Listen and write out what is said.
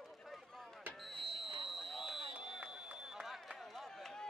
I like that a lot better.